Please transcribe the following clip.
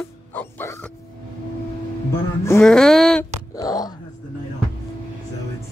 But on this has the night off, so it's.